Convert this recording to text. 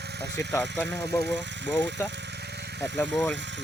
પછી તડકો ને બહુ બહુ હતા એટલે બહુ.